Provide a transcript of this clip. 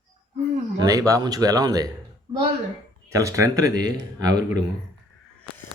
నెయ్యి బాగా ముంచుకో. ఎలా ఉంది? బాగుంది. చాలా స్ట్రెంత్ ఇది ఆవిరి కుడుము.